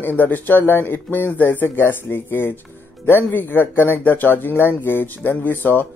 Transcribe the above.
In the discharge line, it means there is a gas leakage. Then we connect the charging line gauge. Then we saw.